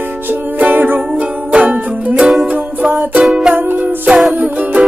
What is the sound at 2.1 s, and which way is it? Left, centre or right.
Music, centre.